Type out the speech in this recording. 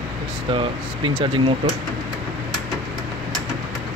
It's the spin charging motor.